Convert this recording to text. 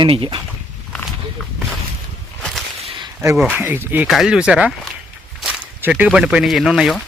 అదిగో ఈ కాయలు చూసారా, చెట్టుకి పండిపోయినాయి ఎన్ని ఉన్నాయో.